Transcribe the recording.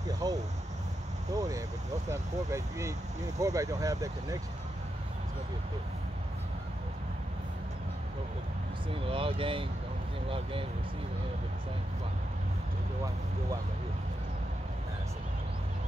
A hole, throw it in. But most times, quarterback, you and the quarterback don't have that connection. It's gonna be a pick. So you've seen a lot of games, you've seen a lot of games where receiver end up at the same spot. So go watch right here. 9 seconds.